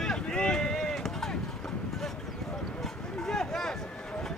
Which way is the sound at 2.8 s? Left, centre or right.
Centre.